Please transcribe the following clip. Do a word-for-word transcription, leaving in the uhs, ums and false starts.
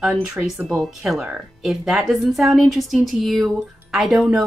untraceable killer. If that doesn't sound interesting to you, I don't know.